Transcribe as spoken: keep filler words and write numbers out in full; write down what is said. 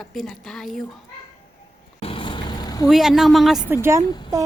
Kape na tayo. Uwian ng mga estudyante.